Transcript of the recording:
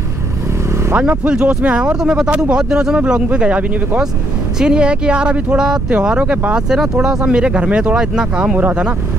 आज मैं फुल जोश में आया हूँ। और तो मैं बता दूं बहुत दिनों से मैं ब्लॉगिंग पे गया भी नहीं, because scene ये है कि यार अभी थोड़ा त्योहारों के बाद से ना थोड़ा सा मेरे घर में थोड़ा इतना काम हो रहा था ना।